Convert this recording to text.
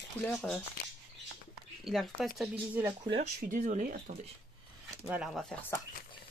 Couleur, il n'arrive pas à stabiliser la couleur, je suis désolée. Attendez. Voilà, on va faire ça.